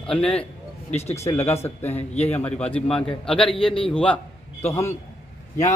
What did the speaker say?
अन्य डिस्ट्रिक्ट से लगा सकते हैं। यही हमारी वाजिब मांग है। अगर ये नहीं हुआ तो हम यहाँ।